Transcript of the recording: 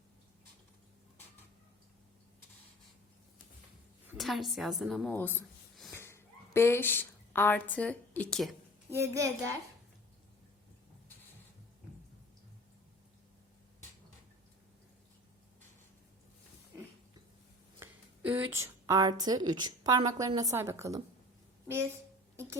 Ters yazdın ama olsun. 5 artı 2. 7 eder. 3 artı 3. Parmaklarına say bakalım. 1, 2,